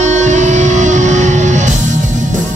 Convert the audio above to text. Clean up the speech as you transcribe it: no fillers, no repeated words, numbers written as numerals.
(no speech)